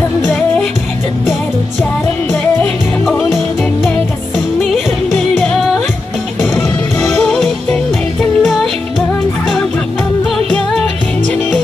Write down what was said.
안 돼, 뜻대로 잘 안 돼. 오늘도 내 가슴이 흔들려. 보일 듯 말 듯 너의 마음속이 안 보여.